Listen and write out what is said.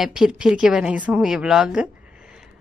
फिर फिर के बनाईस हूँ ये व्लॉग।